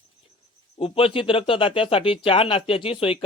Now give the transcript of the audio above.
उपस्थित रक्तदात्यासाठी चहा नाश्त्याची सोय.